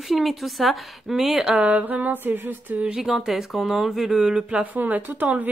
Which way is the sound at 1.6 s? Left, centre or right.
Right.